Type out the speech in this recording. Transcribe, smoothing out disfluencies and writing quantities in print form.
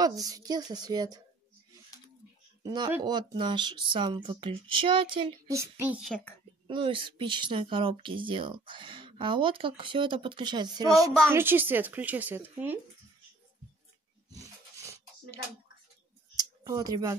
Вот засветился свет. Вот наш сам выключатель. Из спичек. Ну, из спичечной коробки сделал. А вот как все это подключается. Сереж, включи свет, включи свет. Вот, ребят.